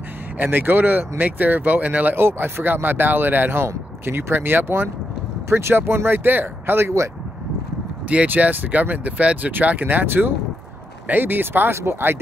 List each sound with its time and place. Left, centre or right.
0.4 s speech: right
2.2 s speech: right
8.1 s speech: right